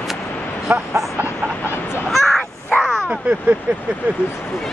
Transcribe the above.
It's awesome!